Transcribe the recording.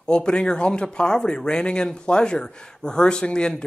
Opening your home to poverty, reining in pleasure, rehearsing the